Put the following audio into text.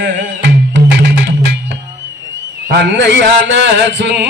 அன்னையான.